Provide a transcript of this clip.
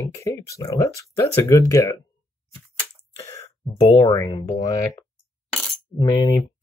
Capes now. That's a good get. Boring black Manny.